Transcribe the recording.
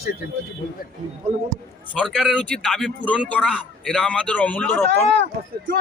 সরকারের উচিত দাবি পূরণ করা, এরা আমাদের অমূল্য রতন।